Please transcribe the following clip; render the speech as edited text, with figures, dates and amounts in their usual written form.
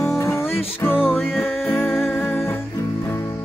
I shkoje.